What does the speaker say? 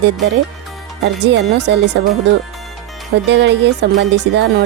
ಇದ್ದರೆ ಅರ್ಜಿಯನ್ನು ಸಲ್ಲಿಸಬಹುದು. ಹುದ್ದೆಗಳಿಗೆ ಸಂಬಂಧಿಸಿದ.